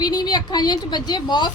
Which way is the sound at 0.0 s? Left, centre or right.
Left.